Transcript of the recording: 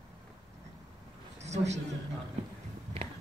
두서없이 얘기했네요.